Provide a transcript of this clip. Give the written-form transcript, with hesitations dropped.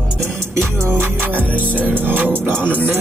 B-roll, I said the whole block on the.